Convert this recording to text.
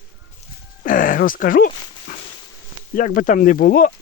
Розкажу, як би там не було.